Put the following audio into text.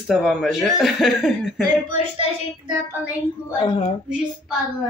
Vstáváme, že? Beru polštářek na panenku, ať už je spadla.